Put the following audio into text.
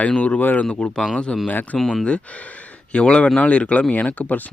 500 ரூபாய் வந்து கொடுப்பாங்க. ஸோ மேக்ஸிமம் வந்து எவ்வளோ வேணாலும் இருக்கலாம். எனக்கு.